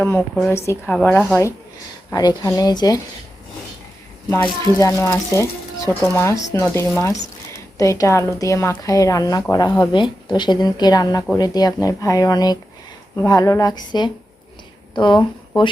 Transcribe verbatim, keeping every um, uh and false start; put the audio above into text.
মুখরোচি খাবার হয়। আর এখানে যে মাছ ভিজানো আছে, ছোট মাছ, নদীর মাছ। তো এটা আলু দিয়ে মাখায় রান্না করা হবে। তো সেদিনকে রান্না করে দিয়ে আপনার ভাইয়ের অনেক ভালো লাগছে। তো।